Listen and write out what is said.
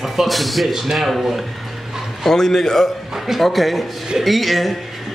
I fucked the bitch, now what? Only nigga, okay. Eating.